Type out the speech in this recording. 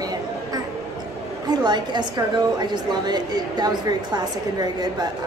I like escargot. I just love it. That was very classic and very good, but